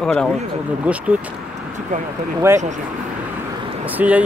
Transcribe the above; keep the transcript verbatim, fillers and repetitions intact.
Voilà, on tourne gauche toute. Un petit peu, attendez, Ouais. Changer. Parce qu'il y a